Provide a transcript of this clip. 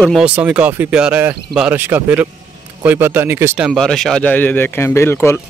और मौसम भी काफ़ी प्यारा है बारिश का, फिर कोई पता नहीं किस टाइम बारिश आ जाए। ये देखें बिल्कुल।